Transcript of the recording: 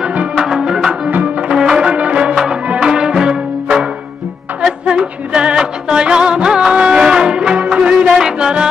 Əsən külək dayanar, göyləri qara.